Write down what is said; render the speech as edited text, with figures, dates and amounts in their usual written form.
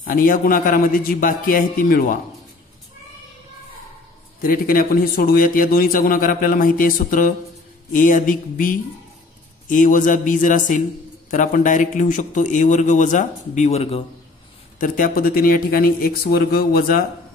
आणि या गुणाकारामध्ये जी बाकी आहे ती मिळवा. तर या ठिकाणी आपण हे सोडवूयात. या दोन्हीचा गुणाकार आपल्याला माहिती आहे, सूत्र ए अधिक बी ए वजा बी जर असेल तर आपण डायरेक्ट लिहू शकतो ए वर्ग वजा बी वर्ग. तर त्या पद्धतीने या ठिकाणी एक्स वर्ग वजा.